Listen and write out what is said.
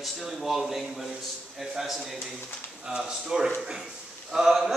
It's still evolving, but it's a fascinating story. Another